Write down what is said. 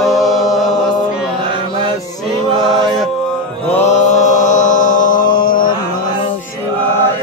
నమః శివాయ. ఓం నమః శివాయ.